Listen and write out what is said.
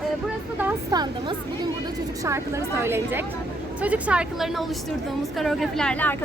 Burası dans standımız. Bugün burada çocuk şarkıları söylenecek. Çocuk şarkılarını oluşturduğumuz koreografilerle.